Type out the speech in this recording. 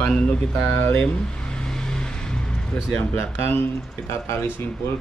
Depan itu kita lem, terus yang belakang kita tali simpul.